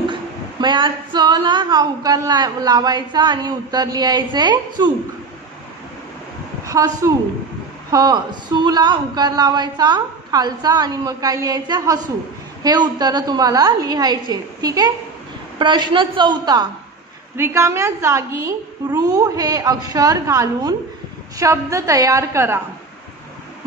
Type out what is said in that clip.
मग या च ला हा उकार लावायचा आणि उत्तर लिहायचे चूक. हसू, ह सूला उकार लावायचा खालचा आणि मग काय लिहायचे? हसू. हे उत्तर तुम्हाला लिहायचे. ठीक आहे. प्रश्न चौथा, रिकाम्या जागी रू हे अक्षर घालून शब्द तयार करा.